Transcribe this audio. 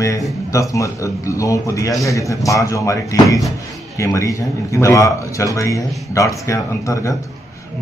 में 10 लोगों को दिया गया, जिसमें 5 जो हमारे टीबी के मरीज हैं, जिनकी दवा चल रही है डॉट्स के अंतर्गत।